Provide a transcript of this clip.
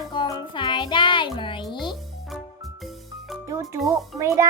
กองทรายได้ไหม จุจุไม่ได้